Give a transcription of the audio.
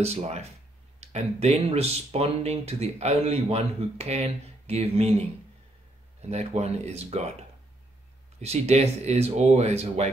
This life, and then responding to the only one who can give meaning, and that one is God. You see, death is always a wake